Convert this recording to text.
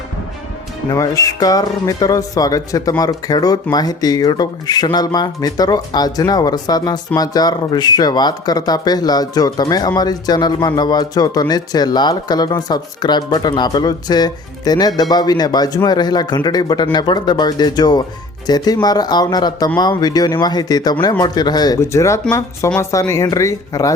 નમસ્કાર મિત્રો, સ્વાગત છે તમારું ખેડૂત માહિતી યુટ્યુબ ચેનલમાં. મિત્રો, આજના વરસાદના સમાચાર વિશે વાત કરતા પહેલાં જો તમે અમારી ચેનલમાં નવા છો તો નીચે લાલ કલરનું સબસ્ક્રાઇબ બટન આપેલું છે, તેને દબાવીને બાજુમાં રહેલા ઘંટડી બટનને પણ દબાવી દેજો, જેથી મારા આવનારા તમામ વિડીયોની માહિતી તમને મળતી રહે. ગુજરાતમાં ચોમાસાની એન્ટ્રી.